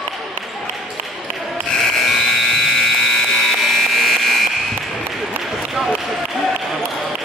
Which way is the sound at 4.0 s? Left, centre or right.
Centre.